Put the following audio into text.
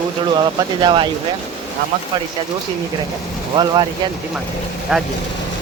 ઉધડું હવે પતી જવા આવ્યું છે. આ મગફળી છે ઓછી નીકળે છે, વલવારી છે ને ધીમા રાજી.